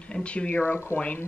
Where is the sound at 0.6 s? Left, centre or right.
Left.